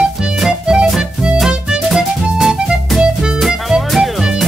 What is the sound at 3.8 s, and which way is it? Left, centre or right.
Music, centre.